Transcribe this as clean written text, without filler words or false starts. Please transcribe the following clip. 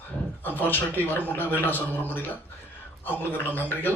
Unfortunately வர முடியல, Velraj sir வர முடியல. அவங்களுக்கு என்னோட நன்றிகள்.